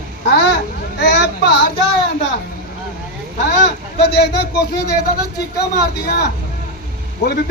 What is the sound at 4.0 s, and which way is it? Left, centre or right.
Speech, left.